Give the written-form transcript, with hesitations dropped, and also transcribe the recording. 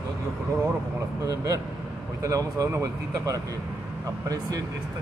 Digo, color oro, como las pueden ver. Ahorita le vamos a dar una vueltita para que aprecien esta.